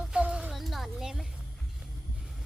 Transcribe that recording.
ตรงหลอนๆเลยไหม